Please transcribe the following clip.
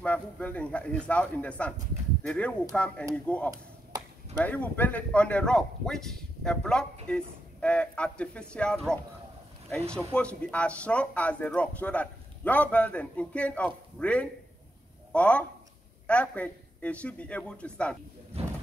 Man who building his house in the sand, the rain will come and he go off. But he will build it on the rock, which a block is an artificial rock. And it's supposed to be as strong as the rock, so that your building, in case of rain or earthquake, it should be able to stand.